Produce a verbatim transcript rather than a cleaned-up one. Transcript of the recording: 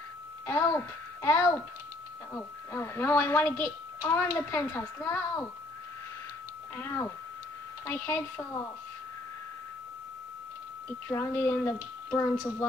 Help! Help! No, no, no, I want to get on the penthouse. No! Ow. My head fell off. It drowned in the burns of lava.